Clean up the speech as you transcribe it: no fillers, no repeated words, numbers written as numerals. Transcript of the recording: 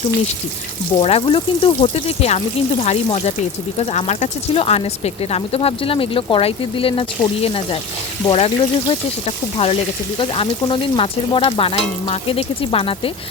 মিষ্টি। বড়াগুলো কিন্তু হতে দেখে আমি কিন্তু ভারী মজা পেয়েছি, because আমার কাছে ছিল আনএক্সপেক্টেড। আমি তো ভাবছিলাম এগুলো কড়াইতে দিলে না ছড়িয়ে না যায়। বড়াগুলো যে হয়েছে সেটা খুব ভালো লেগেছে, because আমি কোনোদিন মাছের বড়া বানাইনি, মাকে দেখেছি বানাতে।